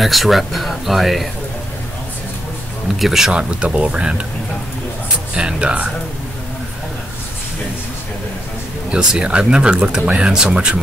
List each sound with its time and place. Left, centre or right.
0.0 s speech: centre
3.0 s speech: centre
3.3 s speech: right
5.3 s speech: centre
8.9 s speech: centre